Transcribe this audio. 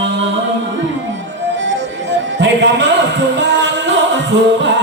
ให้กลับมาสู่บ้านเนาะสู่บ้